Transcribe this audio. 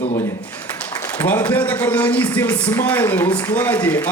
Долоні. Квартет акордеоністів «Смайли» у складі.